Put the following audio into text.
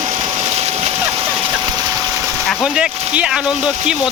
এখন যে কি আনন্দ, কি মজা।